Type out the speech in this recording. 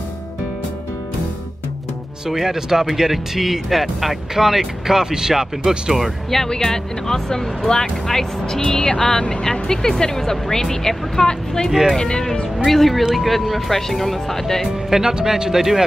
So we had to stop and get a tea at Iconic Coffee Shop and Bookstore. Yeah, we got an awesome black iced tea. I think they said it was a brandy apricot flavor, and it was really, really good and refreshing on this hot day. And not to mention, they do have